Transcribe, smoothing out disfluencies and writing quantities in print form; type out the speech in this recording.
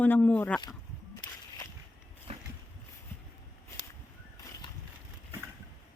Ng mura.